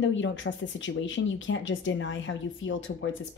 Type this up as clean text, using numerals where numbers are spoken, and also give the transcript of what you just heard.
Though you don't trust the situation, you can't just deny how you feel towards this